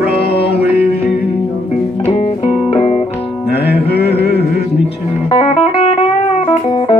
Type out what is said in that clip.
Wrong with you? Now it hurt me too.